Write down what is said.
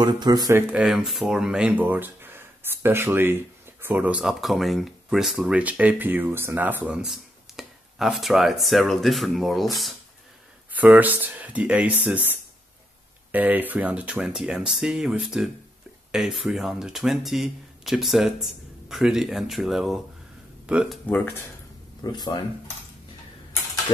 For the perfect AM4 mainboard, especially for those upcoming Bristol Ridge APUs and Athlons, I've tried several different models. First, the Asus A320MC with the A320 chipset, pretty entry level, but worked fine.